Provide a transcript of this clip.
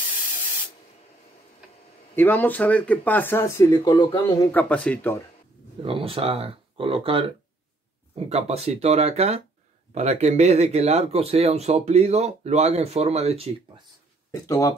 Y vamos a ver qué pasa si le colocamos un capacitor. Le vamos a colocar un capacitor acá para que en vez de que el arco sea un soplido, lo haga en forma de chispas. Esto va a